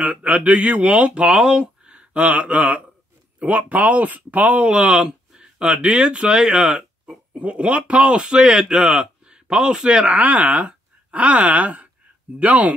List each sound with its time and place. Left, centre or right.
0.0 s speech: right
1.3 s speech: centre
2.0 s speech: right
4.6 s speech: right
7.3 s speech: right